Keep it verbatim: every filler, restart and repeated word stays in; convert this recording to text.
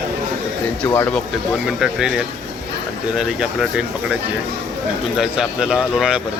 ट्रेनची वाट बघतोय. दोन मिनटं ट्रेन येईल आणि ट्रेन आली की आपल्याला ट्रेन पकडायची आहे आणि इथून जायचं आपल्याला लोणावळ्यापर्यंत.